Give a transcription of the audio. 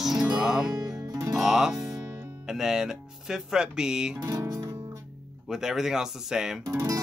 Strum, off, and then 5th fret B with everything else the same.